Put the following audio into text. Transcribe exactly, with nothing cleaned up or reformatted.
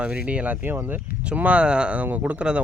Viride எல்லாத்தையும் வந்து சும்மா அவங்க கொடுக்குறத.